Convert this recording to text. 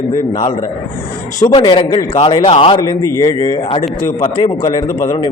4:30. சுப நேரங்கள் காலையில் 6லேருந்து 7, அடுத்து 10:45லேருந்து 11.